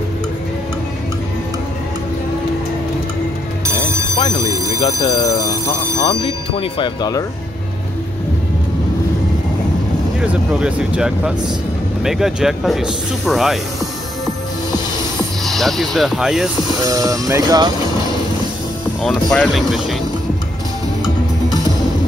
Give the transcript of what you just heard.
And finally, we got $125. Here is a progressive jackpots. Mega jackpot is super high. That is the highest mega on a Firelink machine.